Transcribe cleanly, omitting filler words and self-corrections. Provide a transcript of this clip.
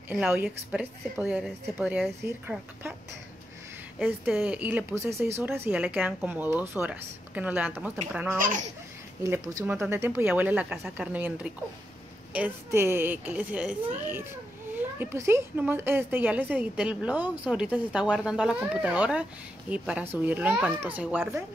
En la olla express, se podría decir, crock pot. Y le puse 6 horas y ya le quedan como 2 horas, porque nos levantamos temprano ahora. Y le puse un montón de tiempo y ya huele la casa a carne bien rico. ¿Qué les iba a decir? Y pues sí, nomás, ya les edité el vlog. So ahorita se está guardando a la computadora y para subirlo en cuanto se guarde.